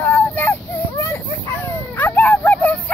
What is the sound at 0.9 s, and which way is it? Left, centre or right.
Chicken, left.